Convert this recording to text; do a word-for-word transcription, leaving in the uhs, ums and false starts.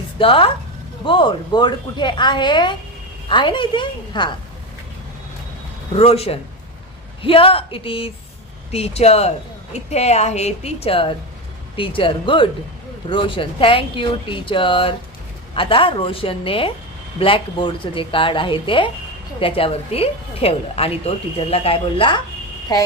The board. Board कुठे आहे? आहे ना इथे? हा. Roshan, Here it is, teacher. इथे आहे teacher. Teacher, Good. Roshan, Thank you, teacher. आता रोशनने ब्लॅक बोर्डचं जे कार्ड आहे ते त्याच्यावरती ठेवलं आणि तो टीचरला काय बोलला? Thank.